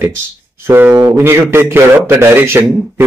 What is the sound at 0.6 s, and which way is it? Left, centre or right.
Speech, right.